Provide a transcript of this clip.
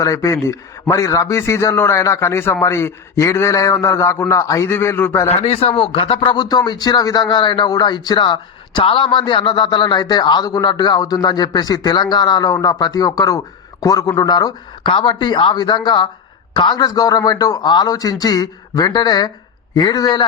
అయిపోయింది. మరి రబీ సీజన్లోనైనా కనీసం మరి 7,500 కాకుండా 5,000 రూపాయలు కనీసము గత ప్రభుత్వం ఇచ్చిన విధంగానైనా కూడా ఇచ్చిన చాలా మంది అన్నదాతలను అయితే ఆదుకున్నట్టుగా అవుతుందని చెప్పేసి తెలంగాణలో ఉన్న ప్రతి ఒక్కరూ కోరుకుంటున్నారు. కాబట్టి ఆ విధంగా కాంగ్రెస్ గవర్నమెంట్ ఆలోచించి వెంటనే 7,000.